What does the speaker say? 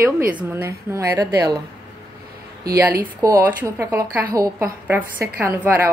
Eu mesmo, né? Não era dela. E ali ficou ótimo pra colocar roupa, pra secar no varal.